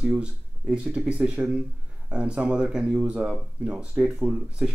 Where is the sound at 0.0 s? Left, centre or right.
Centre.